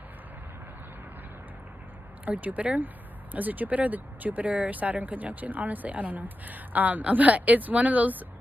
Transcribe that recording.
Or Jupiter. Is it Jupiter? The Jupiter-Saturn conjunction? Honestly, I don't know. But it's one of those.